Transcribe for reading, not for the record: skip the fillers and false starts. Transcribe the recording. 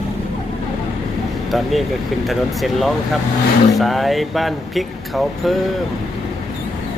ตอนนี้ก็ขึ้นถนนเส้นรองครับ สายบ้านพริกเขาเพิ่ม